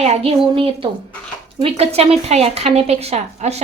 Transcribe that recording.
घेऊन येतो. विकतच्या मिठाया खाण्यापेक्षा अशा.